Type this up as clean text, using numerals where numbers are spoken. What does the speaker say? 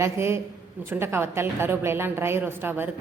மிளகு, சுண்டக்காய் வத்தல், கருவேப்பிலை எல்லாம் ட்ரை ரோஸ்ட்டாக வறுத்து.